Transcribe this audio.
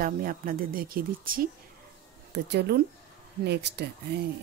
আমি আপনাদের দেখিয়ে দিচ্ছি। তো চলুন নেক্সট।